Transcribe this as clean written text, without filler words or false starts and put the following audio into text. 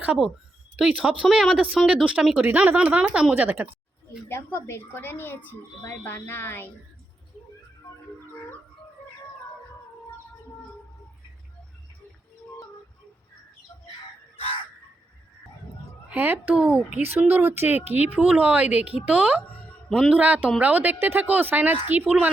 খাবো। তুই সবসময় আমাদের সঙ্গে দুষ্টামি করি। দাঁড়া দাঁড়া দাঁড়া, তা মজা দেখাচ্ছি। এই দেখো, বের করে নিয়েছি, এবার বানাই। হ্যাঁ তো কি সুন্দর হচ্ছে, কি ফুল হয় দেখি তো। বন্ধুরা তোমরাও দেখতে থাকো সাইনাজ কি ফুল।